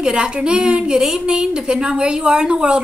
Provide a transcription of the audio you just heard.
Good afternoon, good evening, depending on where you are in the world.